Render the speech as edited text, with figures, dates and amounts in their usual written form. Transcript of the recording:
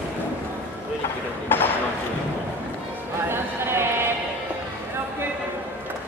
トレーニングで一番。